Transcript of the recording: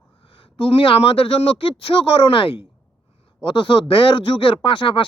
তুমি আমাদের জন্য কিচ্ছু করো নাই। অথচ দেড় যুগের পাশাপাশি।